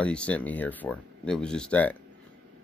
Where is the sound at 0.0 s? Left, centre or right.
Centre.